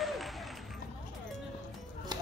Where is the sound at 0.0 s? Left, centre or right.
Centre.